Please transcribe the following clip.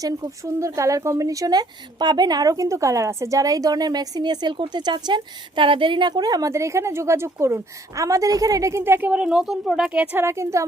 খুব সুন্দর কালার কম্বিনেশনে পাবেন। আরও কিন্তু কালার আছে। যারা এই ধরনের ম্যাক্সি নিয়ে সেল করতে চাচ্ছেন তারা দেরি না করে আমাদের এখানে যোগাযোগ করুন। আমাদের এখানে এটা কিন্তু একেবারে নতুন প্রোডাক্ট। এছাড়া কিন্তু।